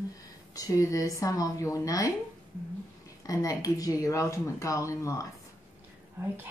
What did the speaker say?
To the sum of your name, and that gives you your ultimate goal in life. Okay.